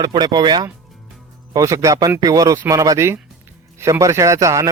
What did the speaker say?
पुढे पाहूया. पाहू शकता आपण, प्युअर उस्मानाबादी 100 शेळ्याचा हा.